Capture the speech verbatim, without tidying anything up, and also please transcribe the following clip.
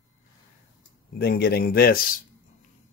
Then getting this.